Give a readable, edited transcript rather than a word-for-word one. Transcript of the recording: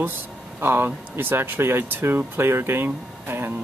It's actually a two-player game, and